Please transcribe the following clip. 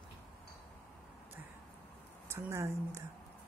네, 장난 아닙니다.